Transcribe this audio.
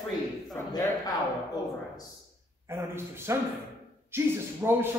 Free from their power over us. And on Easter Sunday, Jesus rose from